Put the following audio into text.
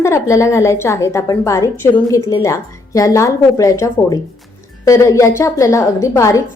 तर आपल्याला घालायच्या आहेत आपण बारीक चिरून घेतलेल्या ह्या लाल भोपळ्याच्या फोडी. तर याच्या आपल्याला अगदी बारीक.